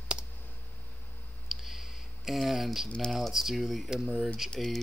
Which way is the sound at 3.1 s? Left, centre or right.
Centre.